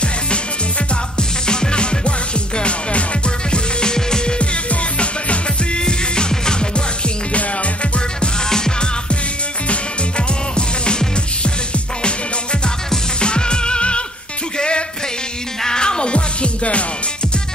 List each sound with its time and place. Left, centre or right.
1.1 s music: left
3.5 s music: centre
4.4 s music: left
5.9 s music: left
8.5 s music: centre
12.6 s music: left